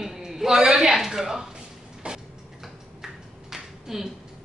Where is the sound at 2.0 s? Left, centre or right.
Right.